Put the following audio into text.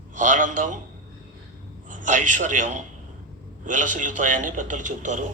ఆనందం, ఐశ్వర్యం విలసిల్లుతాయని పెద్దలు చెబుతారు.